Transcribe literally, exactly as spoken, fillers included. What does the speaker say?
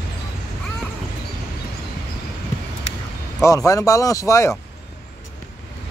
Ó, não vai no balanço, vai, ó.